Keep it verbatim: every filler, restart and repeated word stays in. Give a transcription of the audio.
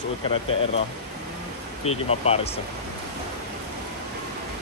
Uikkareiden ero piikin vapaarissa.